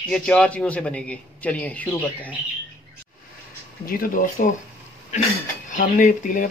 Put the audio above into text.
ये चार चीज़ों से बनेगी। चलिए शुरू करते हैं। जी तो दोस्तों, हमने पतीले में।